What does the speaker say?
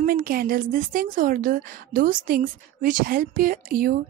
Roman candles. These things are those things which help you.